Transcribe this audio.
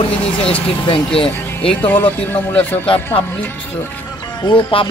দিয়েছে স্টেট ব্যাংকে। এই তো হলো তৃণমূলের সরকার, পাবলিক পুরো।